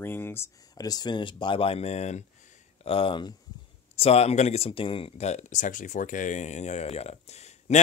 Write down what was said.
Rings. I just finished Bye Bye Man. So I'm gonna get something that is actually 4K and yada yada yada.